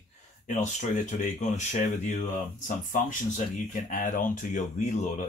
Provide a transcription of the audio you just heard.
In Australia today, going to share with you some functions that you can add on to your wheel loader.